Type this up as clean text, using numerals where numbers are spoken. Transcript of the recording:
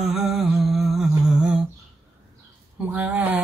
Why?